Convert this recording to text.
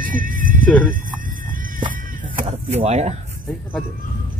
Arti wae ah. Ayo kacau.